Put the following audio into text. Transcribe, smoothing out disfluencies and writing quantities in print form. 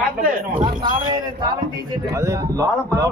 అదే.